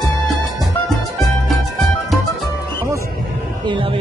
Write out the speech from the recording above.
Estamos en la